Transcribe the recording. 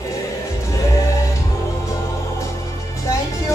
Thank you.